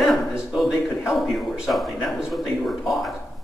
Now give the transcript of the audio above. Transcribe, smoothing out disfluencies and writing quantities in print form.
Them as though they could help you or something. That was what they were taught.